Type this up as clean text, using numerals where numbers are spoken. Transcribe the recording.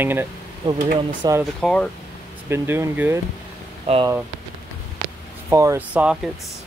Hanging it over here on the side of the cart. It's been doing good. As far as sockets,